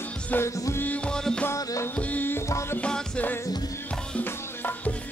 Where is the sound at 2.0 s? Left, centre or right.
Left.